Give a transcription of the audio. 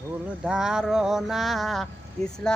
ভুল ধারণা। ইসলাম।